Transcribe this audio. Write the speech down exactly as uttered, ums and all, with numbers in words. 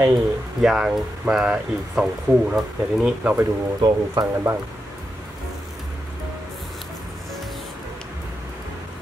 ให้ยางมาอีกสองคู่เนาะเดี๋ยวทีนี้เราไปดูตัวหูฟังกันบ้าง